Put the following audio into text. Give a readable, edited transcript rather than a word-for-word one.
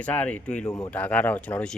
စားတွေတွေ့လို့မို့ဒါကတော့ကျွန်တော်တို့